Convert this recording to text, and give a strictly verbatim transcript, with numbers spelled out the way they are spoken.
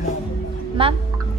Ma'am?